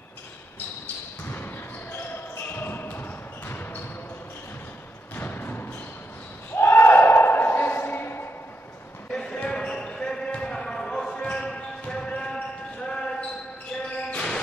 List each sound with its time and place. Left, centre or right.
1.3 s basketball bounce: left
5.1 s music: left
6.5 s a sound: left
9.1 s a sound: centre
9.5 s basketball bounce: centre
14.1 s music: centre